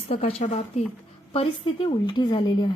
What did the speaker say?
पुस्तकाच्या बाबतीत परिस्थिती उलटी झालेली आहे.